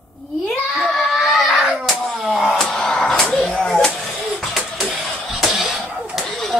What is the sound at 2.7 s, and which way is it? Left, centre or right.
Music, centre.